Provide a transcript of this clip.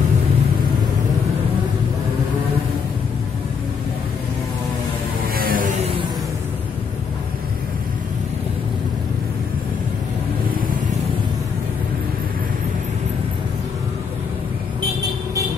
(no speech)